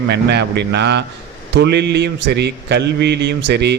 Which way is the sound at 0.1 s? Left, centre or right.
Right.